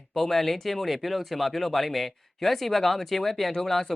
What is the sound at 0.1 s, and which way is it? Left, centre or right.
Speech, centre.